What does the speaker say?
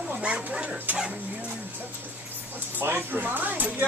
One right there. Stand in here and touch it. That's my drink. Mine.